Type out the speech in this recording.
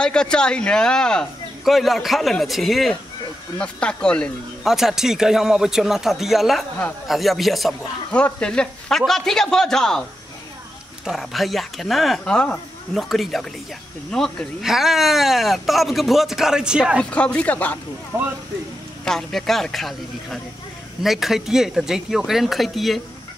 के चाही ने। कैला खा लेने छी? नाश्ता कऽ लेलियै। अच्छा ठीक है, हम अबै छियौ नाश्ता दिया ला। हाँ। आ अभिये सब गोरा होते ले। आ कथी के भोज हौ? तोरा भैया के ना हाँ नौकरी लगलैया। नौकरी? हाँ, तब के भोज करै छियै। खुशखबरी के बात हो। होते। तार बेकार खा लेली घरे, नहीं खैतियै तऽ जैतियै ओकरे ने खैतियै।